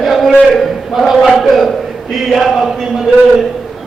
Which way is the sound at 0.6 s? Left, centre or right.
Centre.